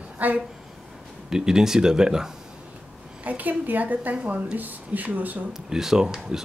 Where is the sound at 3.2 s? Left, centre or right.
Right.